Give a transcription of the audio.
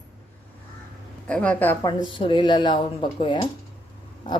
हे बघा, आपण सुरीला लावून बघूया.